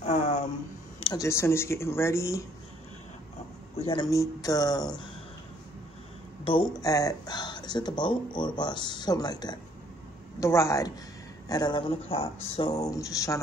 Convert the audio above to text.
I just finished getting ready. We got to meet the boat at, is it the boat or the bus? Something like that. The ride at 11 o'clock. So I'm just trying to